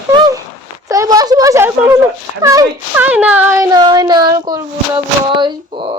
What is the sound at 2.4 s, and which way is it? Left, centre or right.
Speech, centre.